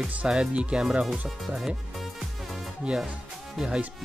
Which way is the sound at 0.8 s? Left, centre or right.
Centre.